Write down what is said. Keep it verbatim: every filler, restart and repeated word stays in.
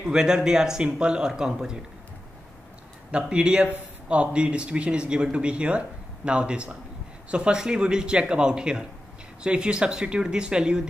Whether they are simple or composite. The P D F of the distribution is given to be here. Now this one. So firstly we will check about here. So if you substitute this value,